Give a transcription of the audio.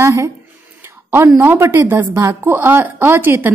है और 9/10 भाग को अचेतन।